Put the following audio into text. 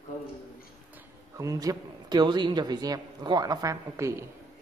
Không dép kiểu gì cũng chả phải dép, gọi nó phát ok.